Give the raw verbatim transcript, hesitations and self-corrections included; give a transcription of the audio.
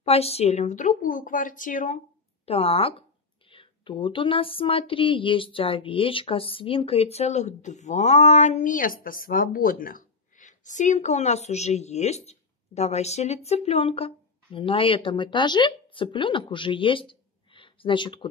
Поселим в другую квартиру. Так, тут у нас, смотри, есть овечка, свинка и целых два места свободных. Свинка у нас уже есть. Давай селить цыпленка. Но на этом этаже цыпленок уже есть. Значит, куда?